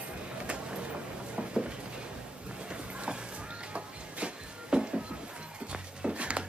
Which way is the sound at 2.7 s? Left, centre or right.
Right.